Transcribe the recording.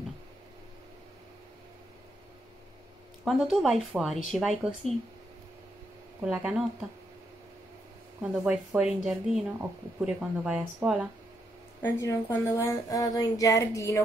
Quando tu vai fuori, ci vai così? Con la canotta? Quando vai fuori in giardino oppure quando vai a scuola? Anzi, non quando vado in giardino.